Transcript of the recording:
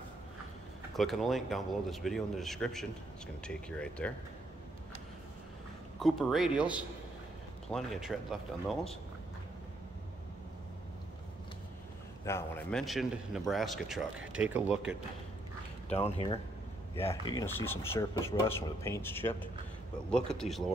Click on the link down below this video in the description. It's going to take you right there. Cooper radials, plenty of tread left on those. Now, when I mentioned Nebraska truck, take a look at down here. Yeah, you're going to see some surface rust where the paint's chipped, but look at these lower